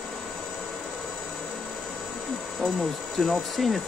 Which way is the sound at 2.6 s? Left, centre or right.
Centre.